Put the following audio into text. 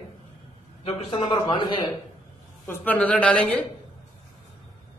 जो question number 1 है उस पर नजर डालेंगे।